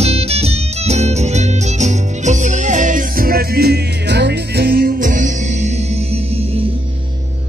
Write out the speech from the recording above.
Au soleil ou sous la pluie, à midi ou à minuit.